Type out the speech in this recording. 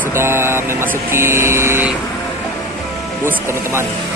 Sudah memasuki bus teman-teman.